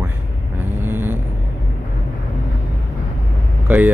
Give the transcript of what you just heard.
Đấy. Cây.